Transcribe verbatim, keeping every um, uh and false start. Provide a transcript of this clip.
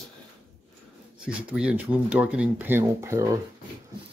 sixty-three inch room darkening panel pair.